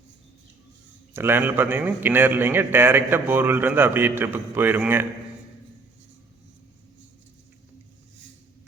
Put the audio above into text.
இந்த லேண்டில் பார்த்தீங்கன்னா கிணறு இல்லைங்க, டேரெக்டாக போர்வெல்லேருந்து அப்படியே ட்ரிப்புக்கு போயிருங்க.